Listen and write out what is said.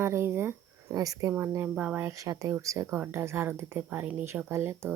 আর এই যে আজকে মানে বাবা একসাথে উঠছে, ঘরটা ঝাড়ু দিতে পারিনি সকালে, তো।